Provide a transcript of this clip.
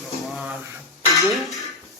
થઈ ગયું.